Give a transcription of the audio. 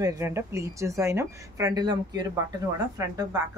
വരുന്നുണ്ട്. പ്ലീറ്റ് ഡിസൈനും ഫ്രണ്ടിൽ നമുക്ക് ഈ ഒരു ബട്ടണുമാണ്. ഫ്രണ്ടും ബാക്കും.